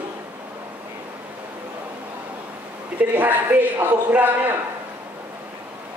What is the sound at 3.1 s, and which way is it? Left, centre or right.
Speech, right.